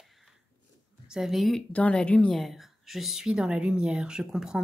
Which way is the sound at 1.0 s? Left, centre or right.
Centre.